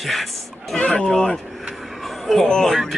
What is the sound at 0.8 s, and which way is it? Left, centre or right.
Speech, left.